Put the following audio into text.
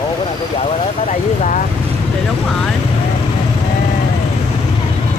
Ủa, bữa nào cô vợ qua đó tới đây với ta? Thì đúng rồi.